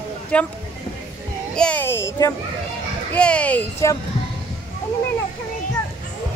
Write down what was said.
Jump. Yay, jump. Yay, jump. In a minute, can we go?